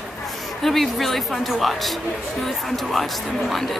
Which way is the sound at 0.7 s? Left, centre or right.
Centre.